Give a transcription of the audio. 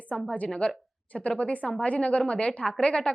संभाजीनगर. छत्रपती संभाजीनगरमध्ये ठाकरे गटाकडून.